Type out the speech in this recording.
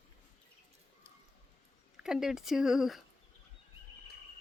കണ്ടുപിടിച്ചു.